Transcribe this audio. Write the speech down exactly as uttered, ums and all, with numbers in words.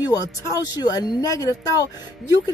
You or toss you a negative thought, you can.